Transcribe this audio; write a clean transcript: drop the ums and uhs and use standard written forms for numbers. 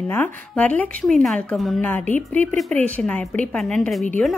வரலட்சுமி நாளுக்கு முன்னாடி pre preparation நான் எப்படி பண்ணன்ற வீடியோ நான்.